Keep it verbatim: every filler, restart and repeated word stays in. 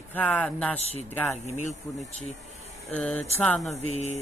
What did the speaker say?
Naši dragi Milkunići, članovi.